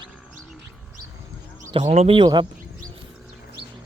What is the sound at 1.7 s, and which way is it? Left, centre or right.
Speech, right.